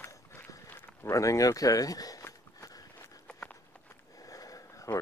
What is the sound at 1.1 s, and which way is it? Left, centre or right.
Speech, left.